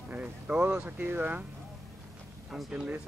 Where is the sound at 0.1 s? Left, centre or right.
Centre.